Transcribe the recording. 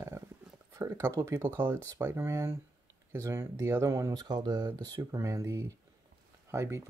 I've heard a couple of people call it Spider-Man, because the other one was called the Superman, the Hibeat